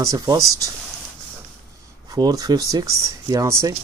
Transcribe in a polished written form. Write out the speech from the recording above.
से first, fourth, fifth, six, यहाँ से।